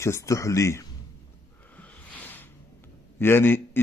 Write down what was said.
Kestuhli. Yani.